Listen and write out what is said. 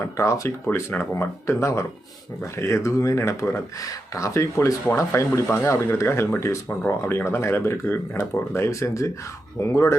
Traffic police நினப்பு மட்டும்தான் வரும், வேறு எதுவுமே நினப்பு வராது. டிராஃபிக் போலீஸ் போனால் ஃபைன் பிடிப்பாங்க அப்படிங்கிறதுக்காக ஹெல்மெட் யூஸ் பண்ணுறோம் அப்படிங்கிறத நிறைய பேருக்கு நினப்பு வரும். தயவு செஞ்சு உங்களோட